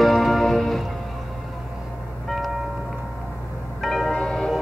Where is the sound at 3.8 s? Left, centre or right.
Centre.